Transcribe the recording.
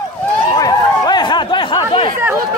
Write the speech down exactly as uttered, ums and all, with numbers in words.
Olha, olha errado, olha errado, olha.